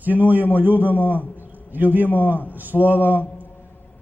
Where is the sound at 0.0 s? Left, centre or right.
Right.